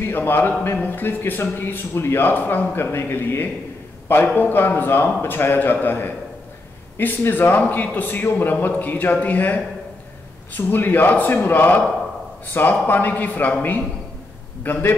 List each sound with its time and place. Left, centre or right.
0.0 s a man's voice: left